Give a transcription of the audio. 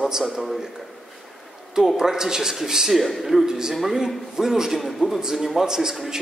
XX века, то практически все люди Земли вынуждены будут заниматься исключительно.